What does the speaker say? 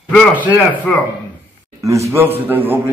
Sport, c'est la forme. Le sport, c'est un grand plaisir.